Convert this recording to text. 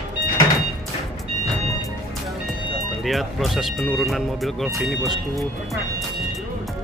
Kita lihat proses penurunan mobil golf ini bosku.